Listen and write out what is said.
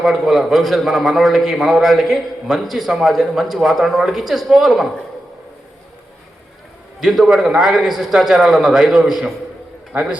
కాపాడుకోవాలి. భవిష్యత్తు మన మనవాళ్ళకి మనవరాళ్ళకి మంచి సమాజాన్ని, మంచి వాతావరణం వాళ్ళకి ఇచ్చేసుకోవాలి మనం. దీంతో పాటు నాగరిక శిష్టాచారాలు అన్నారు ఐదో విషయం. నాగరిక.